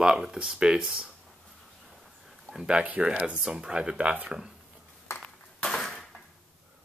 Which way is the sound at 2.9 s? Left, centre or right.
Right.